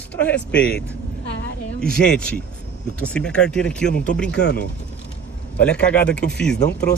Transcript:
Respeito. Caramba. E, gente, eu tô sem minha carteira aqui, eu não tô brincando. Olha a cagada que eu fiz, não trouxe.